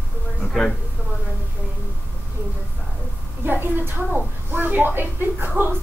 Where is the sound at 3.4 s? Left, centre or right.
Right.